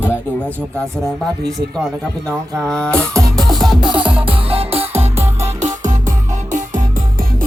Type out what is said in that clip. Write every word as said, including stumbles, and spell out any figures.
แวะดูแวะชมการแสดงบ้านผีสิงก่อนนะครับพี่น้องครับ